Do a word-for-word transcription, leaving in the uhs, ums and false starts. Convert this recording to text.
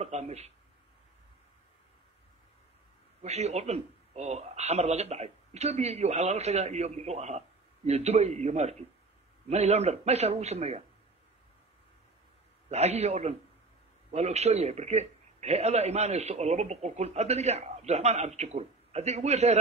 Dhaqaa meesha wixii oo dhan oo Xamar laga dhacay Etoobiya iyo waxaa lala tagaa iyo muxuu ahaa iyo Dubay iyo maaragtay money laundering meeshaa lagu sameeyaa. Lacagihii oo dhan waa la ogsoon yahay, barke hay-adaa imaanaysa oo laba boqol kun. Hadda ninka Cabdiraxmaan Cabdishakuur hadday ugu yartahay.